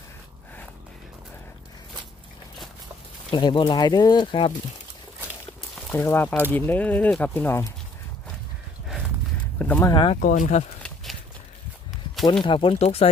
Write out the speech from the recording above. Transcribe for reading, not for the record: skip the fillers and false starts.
ได้บ่หลายเด้อครับ เพิ่นก็ว่าเปล่าดินเด้อครับพี่น้อง เพิ่นก็มาหาก่อนครับ ถ้าฝนตกใส่